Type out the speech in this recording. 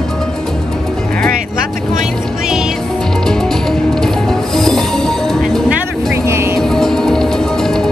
All right, lots of coins, please. Another free game.